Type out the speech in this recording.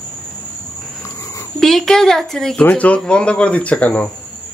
বেঁকে যাচ্ছে দেখি। তুমি চোখ বন্ধ করে দিচ্ছ কেন?